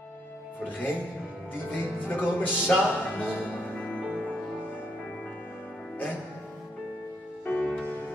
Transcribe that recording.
Voor degene die weet, we komen samen. En.